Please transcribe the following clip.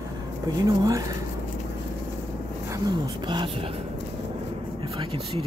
But you know what? I'm almost positive. If I can see